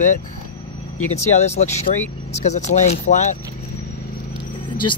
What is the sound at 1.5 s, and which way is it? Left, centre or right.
Speech, left.